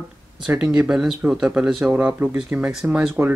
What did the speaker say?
Setting ये balance पे होता है पहले से, और आप लोग इसकी मैक्सिमाइज क्वालिटी।